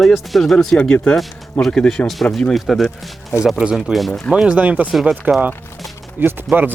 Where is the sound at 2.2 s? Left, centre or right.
Left.